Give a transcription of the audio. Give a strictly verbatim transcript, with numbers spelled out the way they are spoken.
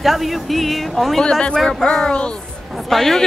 W P, only, only the best, best wear pearls. I thought you were